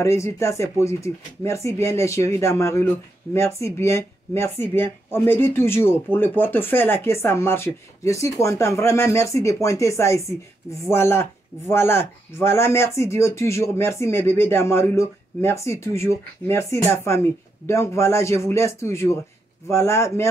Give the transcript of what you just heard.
Résultat, c'est positif. Merci bien les chéris d'Amarilo. Merci bien, merci bien. On me dit toujours pour le portefeuille là que ça marche. Je suis content, vraiment. Merci de pointer ça ici. Voilà, voilà, voilà. Merci Dieu toujours. Merci mes bébés d'Amarilo. Merci toujours. Merci la famille. Donc voilà, je vous laisse toujours. Voilà, merci.